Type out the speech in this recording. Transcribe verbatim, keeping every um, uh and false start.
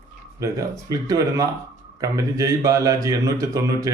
എടുക്കുക. സ്പ്ലിറ്റ് വരുന്ന കമ്പനി ജയ് ബാലാജി എണ്ണൂറ്റി തൊണ്ണൂറ്റി.